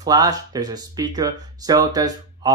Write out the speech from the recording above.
Flash, there's a speaker, so it does